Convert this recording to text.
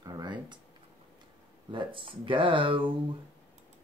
Alright, let's go.